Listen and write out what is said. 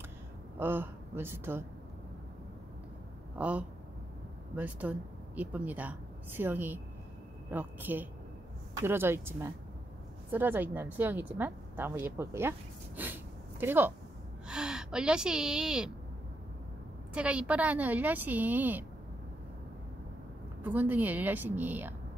문스톤. 문스톤 이쁩니다. 수영이 이렇게 늘어져 있지만, 쓰러져 있는 수영이지만 너무 예쁘고요. 그리고 을려심, 제가 이뻐라하는 을려심, 묵은둥이 을려심이에요.